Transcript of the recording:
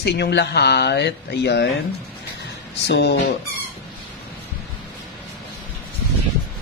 Sa inyong lahat. Ayan. So,